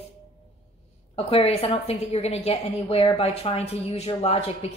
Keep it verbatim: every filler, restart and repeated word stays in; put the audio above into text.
Aquarius, I don't think that you're gonna get anywhere by trying to use your logic because